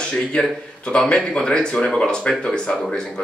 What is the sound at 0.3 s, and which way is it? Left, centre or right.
Speech, centre.